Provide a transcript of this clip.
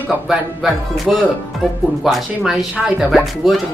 กับแวนคูเวอร์อบอุ่นกว่าใช่ไหมใช่แต่แวนคูเวอร์จะ